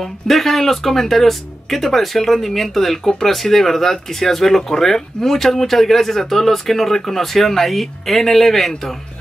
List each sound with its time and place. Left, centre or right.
0.0 s speech: centre